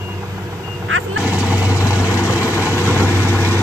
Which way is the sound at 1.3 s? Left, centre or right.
Centre.